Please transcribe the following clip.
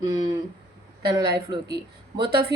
తన లైఫ్లోకి. Both of.